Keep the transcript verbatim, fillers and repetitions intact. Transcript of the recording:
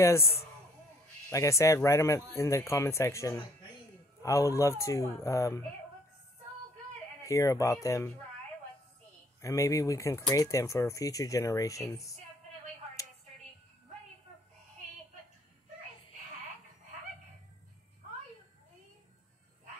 Like I said, write them in the comment section. I would love to um, hear about them, and maybe we can create them for future generations.